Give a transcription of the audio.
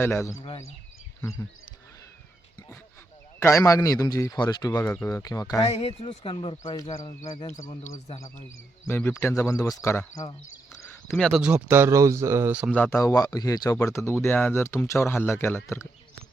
राहिलं अजून? राहिला. हम्म. काय मागणी आहे तुमची फॉरेस्ट विभागाकडं किंवा काय? काय हेच नुकसान भरपाई जरा त्यांचा बंदोबस्त झाला पाहिजे. म्हणजे बिबट्यांचा बंदोबस्त करा. हो. तुम्ही आता झोपता रोज, समजा आता ह्याच्यावर पडतात, उद्या जर तुमच्यावर हल्ला केला तर?